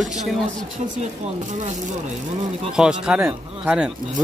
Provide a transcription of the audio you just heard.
Kichkinasi. Ikki xil svet qoldi, hammasi bor. Buni Xo'sh, qarang, qarang.